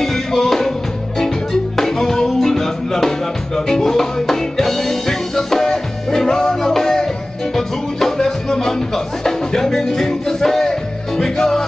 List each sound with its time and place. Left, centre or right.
0.0 s music: centre